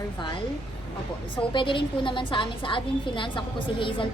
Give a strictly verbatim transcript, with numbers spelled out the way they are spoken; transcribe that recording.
Val. Opo. So, pwede rin po naman sa amin sa Admin Finance. Ako po si Hazel.